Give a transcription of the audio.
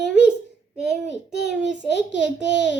23, 23, 23 एके 23.